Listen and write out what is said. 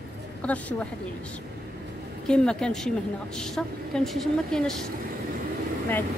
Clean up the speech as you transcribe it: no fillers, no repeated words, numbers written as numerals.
يقدرش شي واحد يعيش. كيما كنمشي من هنا الشتا كنمشي تما كاينه الشتا. ما.